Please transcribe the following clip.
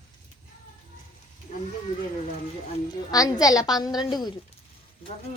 അഞ്ച് കുരുവല്ലോ, അഞ്ച് അഞ്ച്. അഞ്ചല്ല, 12 കുരു.